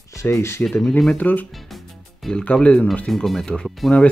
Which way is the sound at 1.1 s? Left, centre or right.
Left.